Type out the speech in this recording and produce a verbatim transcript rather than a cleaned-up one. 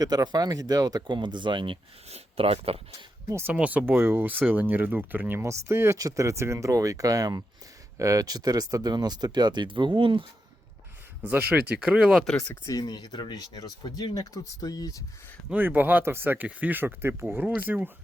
Тарафенг йде у такому дизайні трактор. Ну, само собою, усилені редукторні мости, чотирициліндровий К М чотириста дев'яносто п'ять двигун, зашиті крила, трисекційний гідравлічний розподільник тут стоїть. Ну і багато всяких фішок типу грузів.